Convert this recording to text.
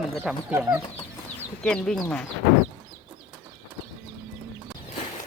มันไปทำเสียง พี่เก้นวิ่งมา